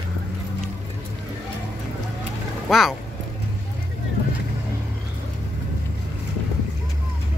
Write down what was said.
Wow.